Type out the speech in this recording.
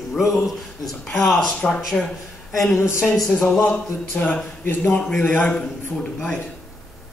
Rules, there's a power structure, and in a sense there's a lot that is not really open for debate.